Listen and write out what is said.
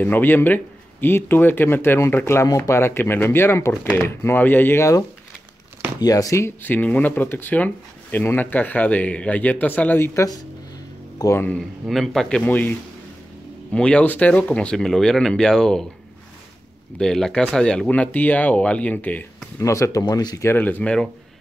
Noviembre y tuve que meter un reclamo para que me lo enviaran porque no había llegado. Y así, sin ninguna protección, en una caja de galletas saladitas con un empaque muy, muy austero, como si me lo hubieran enviado de la casa de alguna tía o alguien que no se tomó ni siquiera el esmero.